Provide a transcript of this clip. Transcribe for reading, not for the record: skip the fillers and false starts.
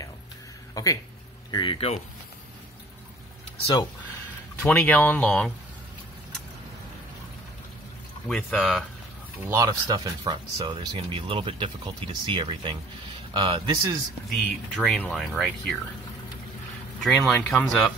Down. Okay, here you go. So, 20 gallon long with a lot of stuff in front, so there's going to be a little bit difficulty to see everything. This is the drain line right here. Drain line comes up.